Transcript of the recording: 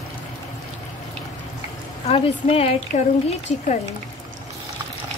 अब इसमें ऐड करूँगी चिकन।